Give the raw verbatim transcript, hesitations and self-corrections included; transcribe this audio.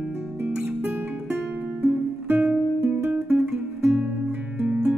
(no speech)